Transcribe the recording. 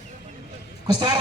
ಕುಸ್ತಿಯಾರ.